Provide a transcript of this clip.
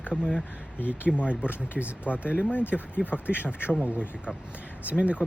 Які мають боржників зі сплати аліментів, і фактично в чому логіка? Сімейний кодекс.